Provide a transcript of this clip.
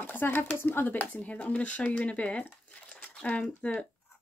Because I have got some other bits in here that I'm going to show you in a bit that